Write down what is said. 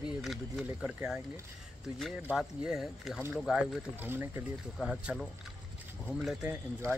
अभी वीडियो लेकर के आएंगे। तो ये बात ये है कि हम लोग आए हुए थे घूमने के लिए, तो कहा चलो घूम लेते हैं, एंजॉय।